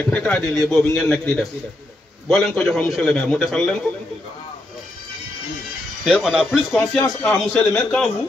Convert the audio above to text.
État des lieux boobu ngeen nekk di def, boo leen ko joxoon monsieur le maire, mu defal leen ko. Te on a plus confiance en monsieur le maire qu'en vous.